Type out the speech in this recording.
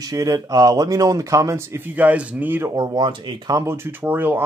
Appreciate it. Let me know in the comments if you guys need or want a combo tutorial.